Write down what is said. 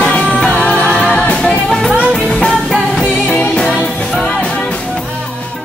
They were talking about that midnight fire.